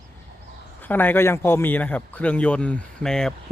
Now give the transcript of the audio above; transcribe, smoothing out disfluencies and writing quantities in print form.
ข้างในก็ยังพอมีนะครับ เครื่องยนต์แหนบ